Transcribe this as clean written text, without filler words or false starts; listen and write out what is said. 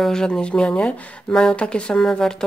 żadnej zmianie, mają takie same wartości.